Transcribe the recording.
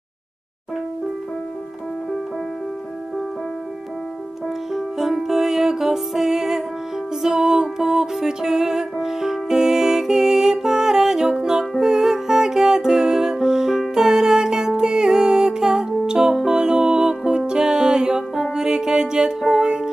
Hömpölyög a szél, zúg, búg, fütyül, égi bárányoknak ő hegedül, teregeti őket, csaholó kutyája ugrik egyet, húj.